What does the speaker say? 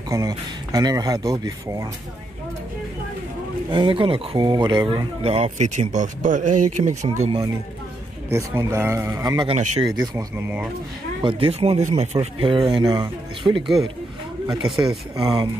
I never had those before. And they're kind of cool, whatever. They're all 15 bucks, but hey, you can make some good money. This one, I'm not gonna show you this one's no more. But this one, this is my first pair, and it's really good. Like I said,